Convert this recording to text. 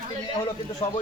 মেয়ে হলো কিন্তু সবই।